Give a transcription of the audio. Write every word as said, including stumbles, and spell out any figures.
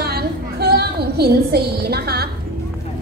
ร้านเครื่องหินสีนะคะ